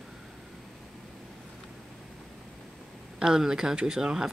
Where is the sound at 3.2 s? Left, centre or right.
Centre.